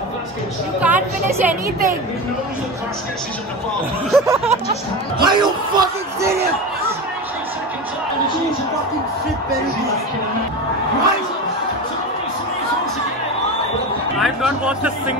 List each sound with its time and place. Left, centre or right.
0.7 s speech: centre
4.1 s speech: centre
14.2 s speech: centre